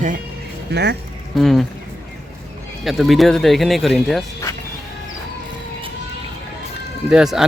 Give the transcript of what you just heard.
না। এত ভিডিও যদি এখানেই করি ইমতিয়াজ। ইমতিয়াজ।